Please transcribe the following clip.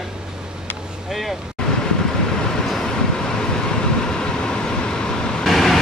Әйе.